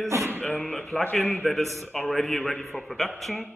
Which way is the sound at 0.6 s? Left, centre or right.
Centre.